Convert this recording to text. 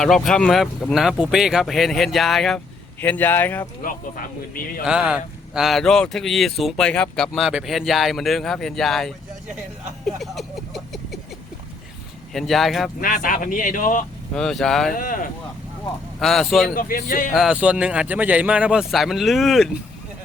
รอบค่ำครับกับน้ำปูเป้ครับเฮนยายครับเฮนยายครับ ลอกตัว30,000มีไม่ยอม รอกเทคโนโลยีสูงไปครับ กลับมาแบบเฮนยายเหมือนเดิมครับเฮนยาย เฮนยายครับ หน้าตาพันนี้ไอโด เออใช่ ส่วน เฟรมก็เฟรมใหญ่ ส่วนหนึ่งอาจจะไม่ใหญ่มากนะเพราะสายมันลื่น